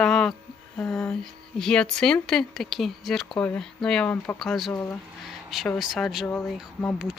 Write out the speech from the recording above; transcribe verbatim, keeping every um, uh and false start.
Так, е, гіацинти такі зіркові. Ну, я вам показувала, що висаджувала їх, мабуть.